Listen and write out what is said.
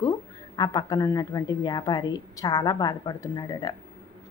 ఆ పక్కన ఉన్నటువంటి వ్యాపారి చాలా బాధపడుతున్నాడట.